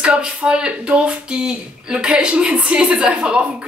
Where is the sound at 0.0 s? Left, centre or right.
Centre.